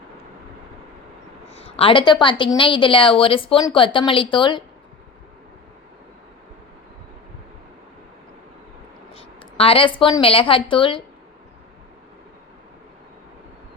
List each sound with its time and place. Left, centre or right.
1.5 s a woman's voice: left
9.1 s speech: left